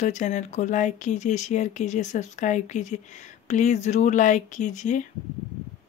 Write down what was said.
तो चैनल को लाइक कीजिए, शेयर कीजिए, सब्सक्राइब कीजिए, प्लीज़ ज़रूर लाइक कीजिए।